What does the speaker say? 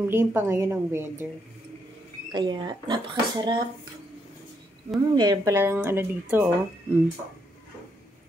Makulimlim pa ngayon ang weather. Kaya napakasarap. Meron pala ng ano dito, oh.